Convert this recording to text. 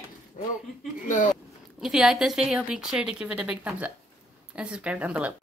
Oh, no. If you like this video, be sure to give it a big thumbs up and subscribe down below.